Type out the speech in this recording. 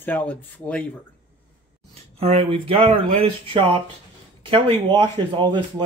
Salad flavor. All right, we've got our lettuce chopped. Kelly washes all this